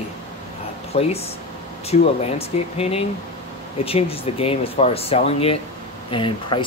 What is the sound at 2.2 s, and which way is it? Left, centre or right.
Speech, centre.